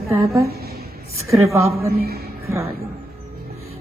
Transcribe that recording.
Тебе, скривавлений краю.